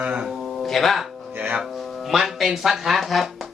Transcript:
โอเคป่ะ โอเคครับ มันเป็นฟัตฮะครับ